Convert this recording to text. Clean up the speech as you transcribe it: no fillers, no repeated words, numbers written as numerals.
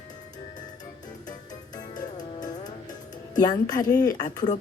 양팔을 앞으로.